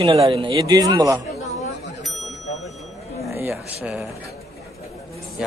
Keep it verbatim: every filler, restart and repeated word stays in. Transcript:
Mashinalarını yedi yüz mi bular? Yaxshi.